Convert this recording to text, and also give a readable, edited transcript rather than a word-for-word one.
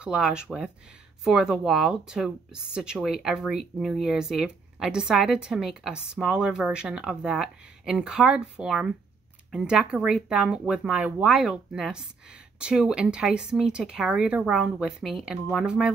Collage with for the wall to situate every New Year's Eve. I decided to make a smaller version of that in card form and decorate them with my wildness to entice me to carry it around with me in one of my